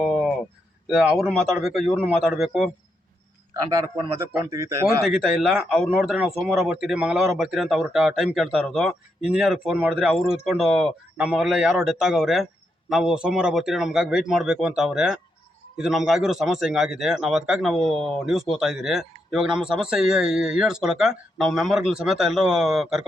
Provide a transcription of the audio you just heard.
ಅವ್ರನ್ನ ಮಾತಾಡಬೇಕು, ಇವ್ರನ್ನ ಮಾತಾಡಬೇಕು. ಕಾಂಟ್ರಾಕ್ಟ್ ಫೋನ್ ಮತ್ತೆ ಫೋನ್ ತೆಗಿತಾ ಇಲ್ಲ. ಫೋನ್ ತೆಗಿತಾ ಇಲ್ಲ. ಅವ್ರು ನೋಡಿದ್ರೆ ನಾವು ಸೋಮವಾರ ಬರ್ತೀರಿ, ಮಂಗಳವಾರ ಬರ್ತೀರಿ ಅಂತ ಅವ್ರು ಟೈಮ್ ಕೇಳ್ತಾ ಇರೋದು. ಇಂಜಿನಿಯರ್ಗೆ ಫೋನ್ ಮಾಡಿದ್ರೆ ಅವರು ಇದ್ಕೊಂಡು ನಮ್ಮಲ್ಲೇ ಯಾರೋ ಡೆತ್ ಆಗವ್ರೆ, ನಾವು ಸೋಮವಾರ ಬರ್ತೀರಿ, ನಮ್ಗಾಗಿ ವೆಯ್ಟ್ ಮಾಡಬೇಕು ಅಂತ ಅವ್ರೆ. ಇದು ನಮಗಾಗಿರೋ ಸಮಸ್ಯೆ ಹಿಂಗಾಗಿದೆ. ನಾವು ಅದಕ್ಕಾಗಿ ನಾವು ನ್ಯೂಸ್ಗೆ ಹೋಗ್ತಾ ಇದ್ದೀರಿ. ಇವಾಗ ನಮ್ಮ ಸಮಸ್ಯೆ ಈಡೇರಿಸ್ಕೊಳಕ್ಕೆ ನಾವು ಮೆಂಬರ್ಗಳ ಸಮೇತ ಎಲ್ಲರೂ ಕರ್ಕೊಂಡು.